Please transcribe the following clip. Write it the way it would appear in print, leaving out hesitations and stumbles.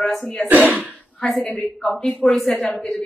ল'ৰা ছোৱালী আছে, higher secondary complete কৰিছে, তেওঁলোকে যদি।